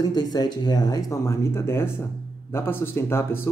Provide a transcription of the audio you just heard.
R$ 37 numa marmita dessa? Dá para sustentar a pessoa?